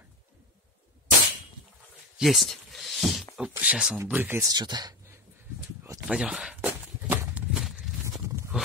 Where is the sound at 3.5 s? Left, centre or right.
Right.